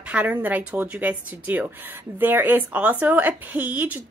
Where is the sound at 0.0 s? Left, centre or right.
Centre.